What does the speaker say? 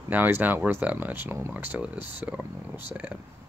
Now he's not worth that much, and Ulamog still is, so I'm a little sad.